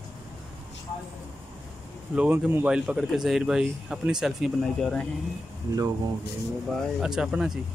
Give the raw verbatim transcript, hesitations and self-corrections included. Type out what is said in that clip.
लोगों के मोबाइल पकड़ के ज़हीर भाई अपनी सेल्फी बनाई जा रहे हैं। लोगों के मोबाइल। अच्छा, अपना सी।